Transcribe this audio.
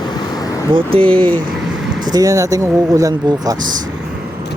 Buti, titingnan natin kung uulan bukas.